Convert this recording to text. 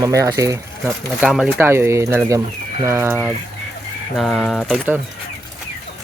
Mamaya kasi nagkamali tayo eh, nalagyan na tawag dito.